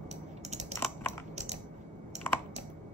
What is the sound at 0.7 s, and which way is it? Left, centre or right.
Typing, centre.